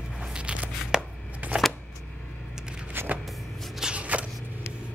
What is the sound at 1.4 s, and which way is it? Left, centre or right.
Shuffling cards, right.